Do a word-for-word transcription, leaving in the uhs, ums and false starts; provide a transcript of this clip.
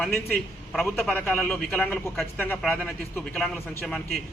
స్పందించి ప్రభుత్వ పథకాలలో వికలాంగులకు ఖచ్చితంగా ప్రాధాన్యత ఇస్తూ వికలాంగుల సంక్షేమానికి.